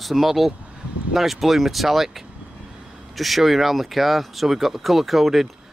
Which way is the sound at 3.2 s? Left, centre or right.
Centre.